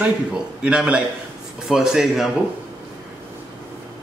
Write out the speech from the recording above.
Straight people. You know what I mean? Like, for say example,